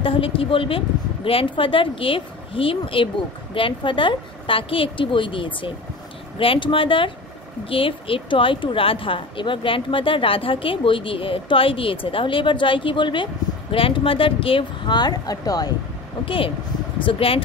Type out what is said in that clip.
তাহলে কি বলবে? Grandfather gave him a book. Grandfather তাকে একটি বই দিয়েছে। Grandmother gave a toy to Radha. এবার গ্র্যান্ডমাদার রাধাকে বই দিয়ে টয় দিয়েছে। তাহলে এবার জয় কি বলবে? Grandmother gave her a toy. Okay, so grand.